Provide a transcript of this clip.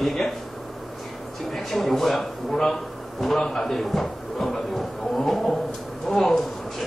얘기야? 지금 핵심은 요거야. 요거랑 요거랑 반대 요거, 요거랑 반대 요거. 요거, 그렇지.